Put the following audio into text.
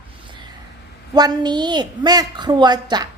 วันนี้แม่ครัวจะ